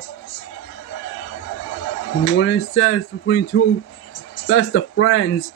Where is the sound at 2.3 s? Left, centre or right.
Left.